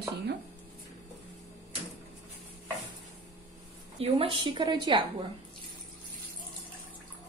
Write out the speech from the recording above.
E uma xícara de água.